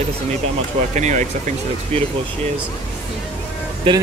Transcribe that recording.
It doesn't need that much work anyway, because I think she looks beautiful as she is. Didn't.